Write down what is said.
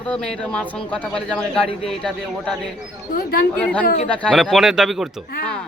তো মেয়েটার মার সঙ্গে কথা বলে যে আমাকে গাড়ি দে, এটা দে, ওটা দে, ওরা ধমকি দেখায়। মানে পণের দাবি করতো। হ্যাঁ।